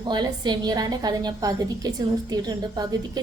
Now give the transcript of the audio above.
അതുപോലെ സെമീറാന്റെ കഥ ഞാൻ പകുതിക്ക് വെച്ച് നിർത്തിയിട്ടുണ്ട്. പകുതിക്ക്.